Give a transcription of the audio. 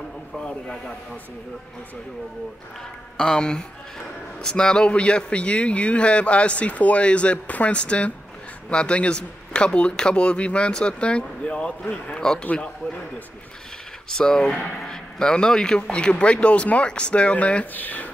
I'm proud that I got the Unsung Hero Award. It's not over yet for you. You have IC4A's at Princeton, and I think it's a couple of events, I think. Yeah, all three. Hammer, all three. Shot put, and discus. So, I don't know. You can break those marks down there.